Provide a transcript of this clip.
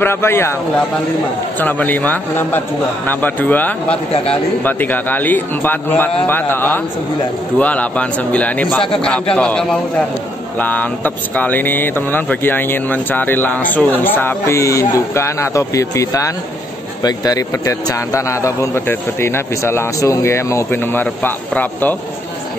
Berapa ya? 085 085 642 642 43 kali 43 kali 444 9 289. Ini Pak Prapto. Mantap sekali ini teman-teman, bagi yang ingin mencari langsung sapi indukan atau bibitan, baik dari pedet jantan ataupun pedet betina, bisa langsung ya menghubungi nomor Pak Prapto.